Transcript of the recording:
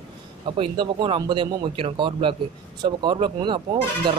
அப்போ இந்த பக்கம் ஒரு 50 mm வைக்கிறோம் cover block. So அப்போ கவர் பிளாக் வந்து அப்போது இந்த